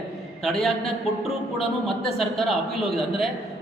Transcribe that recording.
ತಡೆಯಾಜ್ಞೆ ಕೊಟ್ಟರೂ ಕೂಡ ಮತ್ತೆ ಸರ್ಕಾರ ಅಪೀಲ್ ಹೋಗಿದೆ. ಅಂದರೆ.